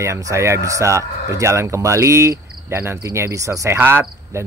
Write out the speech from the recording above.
Ayam saya bisa berjalan kembali dan nantinya bisa sehat dan